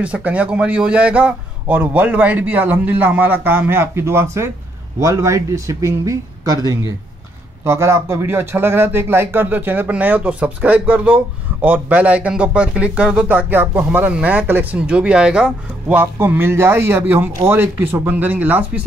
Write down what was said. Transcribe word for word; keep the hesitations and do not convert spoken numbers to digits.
से कन्याकुमारी हो जाएगा और वर्ल्ड वाइड भी अल्हम्दुलिल्लाह हमारा काम है, आपकी दुआ से world wide shipping भी कर देंगे। तो अगर आपको वीडियो अच्छा लग रहा है तो एक लाइक कर दो, चैनल पर नए हो तो सब्सक्राइब कर दो और बेल आइकन के ऊपर क्लिक कर दो ताकि आपको हमारा नया कलेक्शन जो भी आएगा वो आपको मिल जाए। ये अभी हम और एक पीस ओपन करेंगे, लास्ट पीस।